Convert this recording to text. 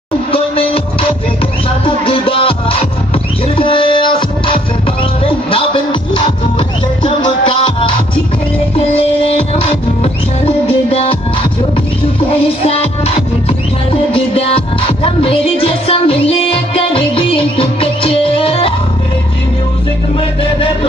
कोई नहीं तेरे जैसा लगदा, गिर गए आसमां से तारे, ना बिंदिया तू ऐसे चमका। जी कल्ले कल्ले रहना मैनू अच्छा लगदा, जो भी तू कहे सारा मैनू झूठा लगदा, ना मेरे जैसा मिले करे भी तू कच।